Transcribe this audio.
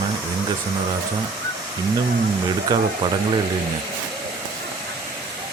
எங்க சின்னராஜா இன்னும் எடுக்காத படங்களே இல்லைங்க.